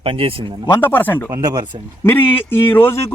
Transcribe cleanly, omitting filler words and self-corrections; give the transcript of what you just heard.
పనిచేసింది అన్న. 100%. 100%. మీరు ఈ రోజుకు.